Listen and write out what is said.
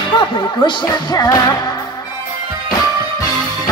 我袂阁想听。